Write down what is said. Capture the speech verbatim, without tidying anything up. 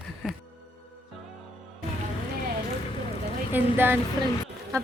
എന്താണ് ഫ്രണ്ട്?